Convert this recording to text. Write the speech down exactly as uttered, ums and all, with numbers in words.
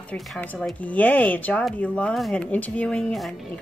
Three cards are like, yay, a job you love and interviewing and